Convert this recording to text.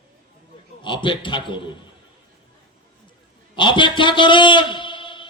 অপেক্ষা করুন, অপেক্ষা করুন।